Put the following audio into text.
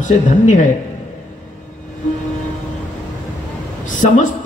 से धन्य है। समस्त।